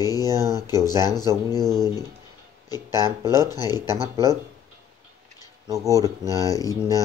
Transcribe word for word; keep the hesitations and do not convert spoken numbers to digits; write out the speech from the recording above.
Kiểu dáng giống như ích tám Plus hay ích tám hát Plus. Logo được in.